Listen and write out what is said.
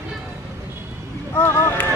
Oo.